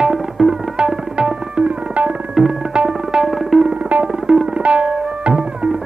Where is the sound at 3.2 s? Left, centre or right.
Centre.